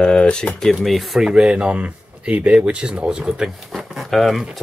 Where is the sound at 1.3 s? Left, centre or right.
Centre.